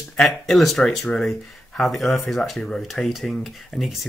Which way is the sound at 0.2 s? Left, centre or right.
Centre.